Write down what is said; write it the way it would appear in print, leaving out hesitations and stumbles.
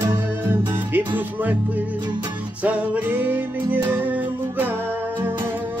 И пусть мой пыл со временем угас.